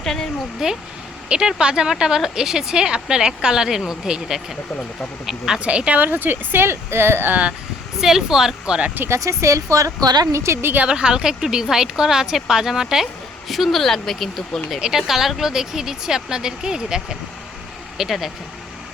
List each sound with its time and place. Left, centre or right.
0.0 s speech: centre
0.6 s speech: centre
5.5 s speech: right
6.0 s speech: right
8.0 s speech: centre
9.0 s speech: right
10.3 s a woman's voice: right
10.8 s speech: centre
13.5 s speech: centre
14.8 s speech: centre